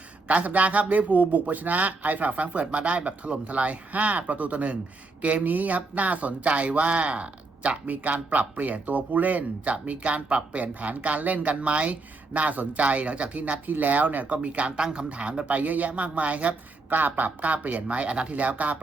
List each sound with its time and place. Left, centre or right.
0.3 s speech: right